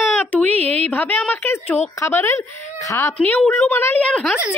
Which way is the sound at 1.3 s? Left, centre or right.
Left.